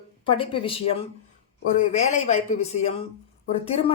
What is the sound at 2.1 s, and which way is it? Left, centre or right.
A woman's voice, left.